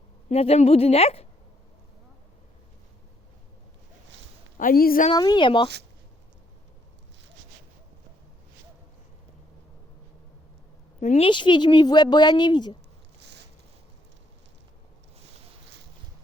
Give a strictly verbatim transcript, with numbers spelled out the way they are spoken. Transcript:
Na ten budynek? A nic za nami nie ma. No nie świeć mi w łeb, bo ja nie widzę.